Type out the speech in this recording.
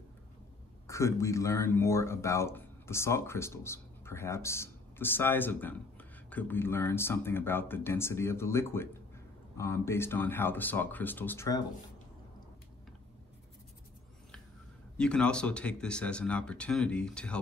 Could we learn more about the salt crystals? Perhaps the size of them? Could we learn something about the density of the liquid based on how the salt crystals traveled? You can also take this as an opportunity to help